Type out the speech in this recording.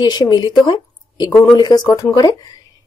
এসে মিলিত হয়, এই গৌণ লিকাস গঠন করে।